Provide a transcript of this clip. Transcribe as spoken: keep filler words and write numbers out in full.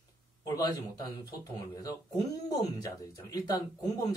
올바르지 못한 소통을 위해서 공범자들 있잖아요. 일단 공범자.